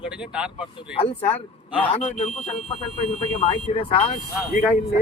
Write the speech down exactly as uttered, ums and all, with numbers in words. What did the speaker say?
ಕಡೆಗೆ ಟಾರ್ ಮಾಡ್ತೀವ್ರಿ. ಅಲ್ಲ ಸರ್, ನಾನು ನನಗೂ ಸ್ವಲ್ಪ ಸ್ವಲ್ಪ ಇದ್ರ ಬಗ್ಗೆ ಮಾಹಿತಿ ಇದೆ ಸರ್. ಈಗ ಇಲ್ಲಿ.